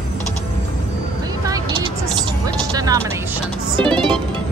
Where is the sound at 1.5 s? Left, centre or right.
Centre.